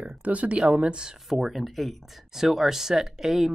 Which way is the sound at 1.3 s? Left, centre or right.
Centre.